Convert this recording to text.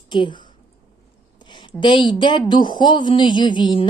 Де йде духовною війна.